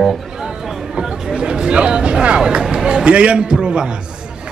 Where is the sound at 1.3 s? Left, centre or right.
Right.